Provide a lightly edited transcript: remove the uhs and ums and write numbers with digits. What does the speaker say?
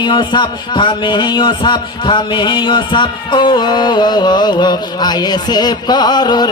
ও সাপ, থামে ও সাপ, থামে ও সাপ, ও আইএসএফ করো।